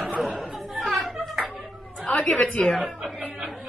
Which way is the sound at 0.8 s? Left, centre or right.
Centre.